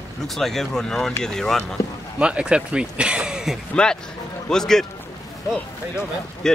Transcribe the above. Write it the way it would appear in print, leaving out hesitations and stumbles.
Looks like everyone around here, they run, man. Matt, except me. Matt, what's good? Oh, how you doing, man? Good.